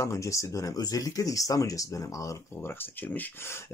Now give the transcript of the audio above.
Öncesi dönem, özellikle de İslam öncesi dönem ağırlıklı olarak seçilmiş.